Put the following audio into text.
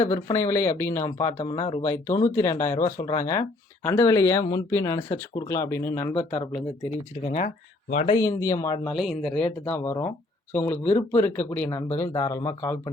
விற்பனை விலை அப்படின்னு நாம் பார்த்தோம்னா ரூபாய் 92,000 ரூபா சொல்கிறாங்க. அந்த விலையை முன்பின் அனுசரித்து கொடுக்கலாம் அப்படின்னு நண்பர் தரப்புலேருந்து தெரிவிச்சிருக்காங்க. வட இந்திய மாடுனாலே இந்த ரேட்டு தான் வரும். ஸோ உங்களுக்கு விருப்பம் இருக்கக்கூடிய நண்பர்கள் தாராளமாக கால் பண்ணி.